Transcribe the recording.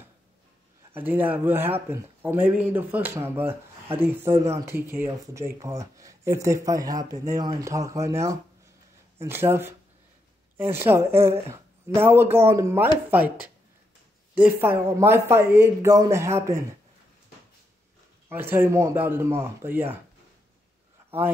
I think that will happen. Or maybe in the first round, but I think third round TKO for Jake Paul. If they fight happen. They are in talk right now and stuff. And so, now we're going to my fight. This fight, my fight is going to happen. I'll tell you more about it tomorrow. But yeah. I